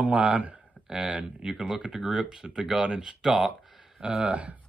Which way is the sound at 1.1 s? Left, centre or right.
Right.